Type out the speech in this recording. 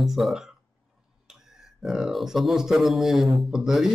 С одной стороны, подарили.